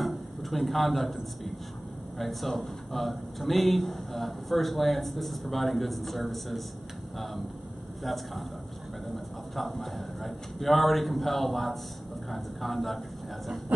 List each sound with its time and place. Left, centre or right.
0.0 s speech: centre
8.0 s speech: centre
13.7 s a sound: right